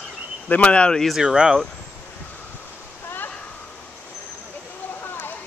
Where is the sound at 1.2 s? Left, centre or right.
Centre.